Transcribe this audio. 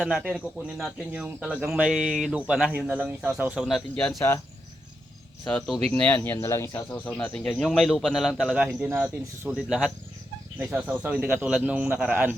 Natin, kukunin natin yung talagang may lupa na, yun na lang isasawsaw natin dyan sa tubig na yan. Yan na lang isasawsaw natin dyan. Yung may lupa na lang talaga, hindi natin susulit lahat na isasawsaw, hindi katulad nung nakaraan.